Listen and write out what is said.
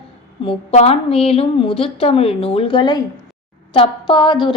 முப்பாண் மேலும் முதுதமிழ் நூல்களைத் தப்பாதுரை.